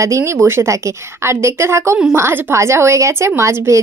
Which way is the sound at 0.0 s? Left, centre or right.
Right.